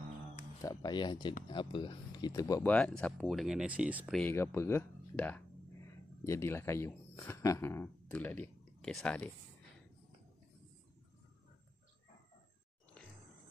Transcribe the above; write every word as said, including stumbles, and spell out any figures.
Tak payah jadi apa, kita buat-buat sapu dengan acid spray ke apa ke, dah jadilah kayu. Itulah dia kisah dia.